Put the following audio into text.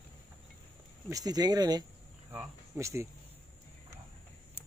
Mesti dhek rene. Hah? Mesti.